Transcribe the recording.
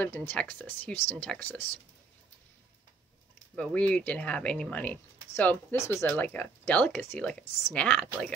Lived in Texas, Houston, Texas. But we didn't have any money. So this was like a delicacy, like a snack, like